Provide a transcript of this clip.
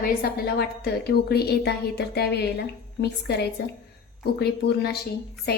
वेळेस आपल्याला वाटतं की उकळी येत आहे तर त्यावेळेला मिक्स करायचं. उकळी पूर्ण अशी साईड.